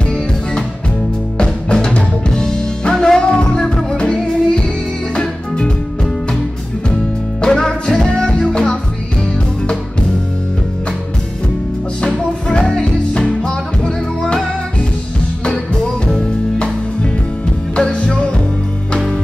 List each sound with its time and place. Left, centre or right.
1.4 s music: left
3.2 s music: left
7.4 s music: centre
12.4 s music: left